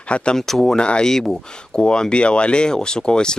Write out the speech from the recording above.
Hata mtu huona aibu kuwaambia wale wasiokuwa.